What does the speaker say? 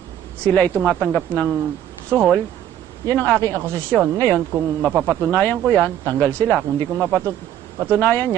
Sila ay tumatanggap ng suhol, yan ang aking akusasyon. Ngayon, kung mapapatunayan ko yan, tanggal sila. Kung di ko mapatunayan.